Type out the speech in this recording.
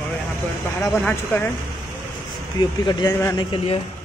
और यहाँ पर बहरा बना चुका है पीओपी का डिजाइन बनाने के लिए।